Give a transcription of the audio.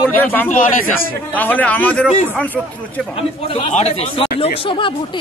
বলবে বামপন্থীরা, তাহলে আমাদেরও প্রধান শত্রু হচ্ছে বাম। লোকসভা ভোটে।